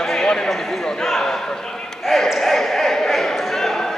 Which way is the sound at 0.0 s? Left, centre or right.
Centre.